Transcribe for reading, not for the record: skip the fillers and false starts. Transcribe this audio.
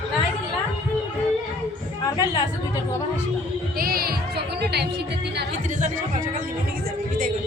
নাই গেলা আর গাল্লা আছে দুইটা আবার হাসতা। এই জঘন্য টাইম শীতের দিন আর। ভিতরে জানি সকাল সকাল দিবে নাকি যাবে বিদায়।